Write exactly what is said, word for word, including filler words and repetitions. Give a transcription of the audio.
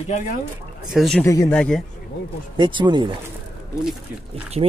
Siz uchun tekinda aka. Nechi buni yili? O'n ikki. Ikki ming.